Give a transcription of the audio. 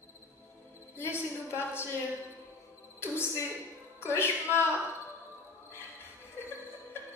Laissez-nous partir. Tous ces cauchemars.